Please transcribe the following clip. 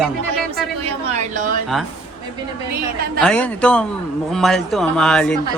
Binibenta rin Kuya Marlon. Ha? May binibenta rin. Ayun, ito, mukhang mahal to, mamahalin to.